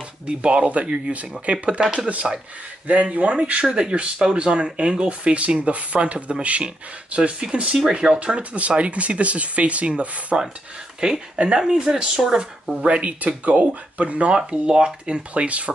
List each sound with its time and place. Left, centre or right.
0.3 s speech: right
2.9 s speech: right
3.6 s speech: centre
8.4 s speech: right
10.3 s speech: centre
12.8 s speech: right
14.3 s speech: right